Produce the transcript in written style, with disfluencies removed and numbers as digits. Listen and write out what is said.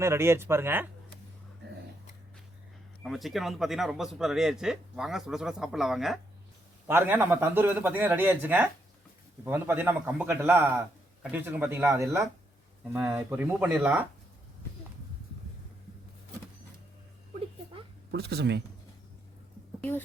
Ready ஆயிடுச்சு பாருங்க. நம்ம சிக்கன் வந்து பார்த்தீங்கன்னா ரொம்ப சூப்பராக ரெடி ஆயிடுச்சு. வாங்க சுட சுட சாப்பிடலாம் வாங்க. பாருங்க, நம்ம தந்தூரி வந்து பார்த்தீங்கன்னா ரெடி ஆயிடுச்சுங்க. இப்போ வந்து பார்த்தீங்கன்னா நம்ம கம்பு கட்டெல்லாம் கட்டி வச்சிருக்கோம் பார்த்தீங்களா, அதெல்லாம் நம்ம இப்போ ரிமூவ் பண்ணிடலாம். பிடிச்சிக்க சாமி.